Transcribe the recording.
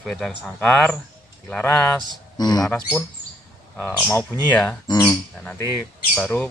Beda sangkar, dilaras, dilaras pun mau bunyi ya. Nah, nanti baru.